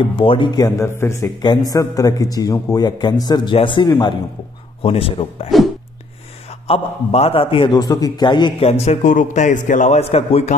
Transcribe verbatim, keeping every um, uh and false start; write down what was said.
Body के अंदर फिर से कैंसर तरह की चीजों को या कैंसर जैसी बीमारियों को होने से रोकता है। अब बात आती है दोस्तों कि क्या ये कैंसर को रोकता है, इसके अलावा इसका कोई काम।